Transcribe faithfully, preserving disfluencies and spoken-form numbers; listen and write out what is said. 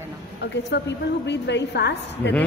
Okay, it's for people who breathe very fast. Then they